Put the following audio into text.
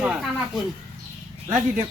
কানা কোন। লাঠি।